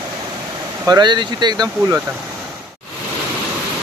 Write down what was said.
परवाच्या दिवशी ते एकदम फुल होता.